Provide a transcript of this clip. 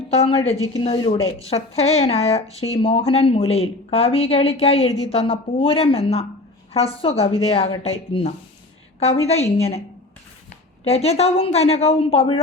പുസ്തകങ്ങൾ രചിക്കുന്നതിലൂടെ ശ്രദ്ധേയനായ ശ്രീ മോഹനൻ മൂലയിൽ കാവ്യകേളിക്കായി എഴുതി തന്ന പൂരം എന്ന ഹ്രസ്വ കവിതയാകട്ടെ ഇന്ന്. കവിത ഇങ്ങനെ: രജതവും കനകവും പവിഴ.